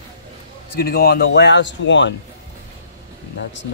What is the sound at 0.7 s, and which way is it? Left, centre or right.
Speech, left.